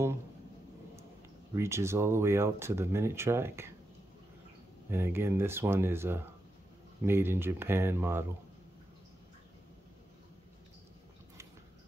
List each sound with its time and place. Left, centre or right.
1.5 s speech: centre
4.9 s speech: centre